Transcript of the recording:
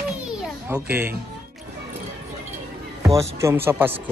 Okay. Costume sa Pasko.